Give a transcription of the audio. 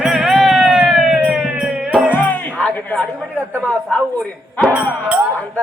ఆగిట్లా అడుగుపెట్టి అత్తమా సాగు కోరింది. అంత.